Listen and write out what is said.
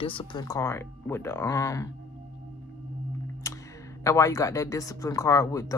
Discipline card with the that's why you got that discipline card with the